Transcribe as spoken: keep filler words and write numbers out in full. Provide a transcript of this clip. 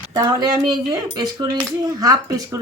তাহলে আমি এই যে পেস্ট করে নিয়েছি, হাফ পেস্ট করে।